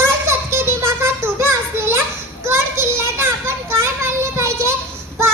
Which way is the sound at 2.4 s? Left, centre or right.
Right.